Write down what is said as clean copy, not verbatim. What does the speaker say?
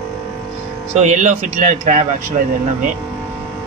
So yellow Fiddler graph ஆக்சுவலாக இது எல்லாமே.